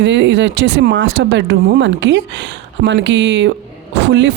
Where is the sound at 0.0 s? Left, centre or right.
Right.